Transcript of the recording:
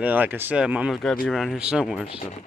Like I said, Mama's got to be around here somewhere, so.